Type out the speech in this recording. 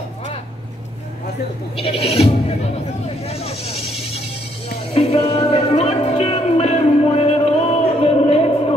Si cada noche me muero de.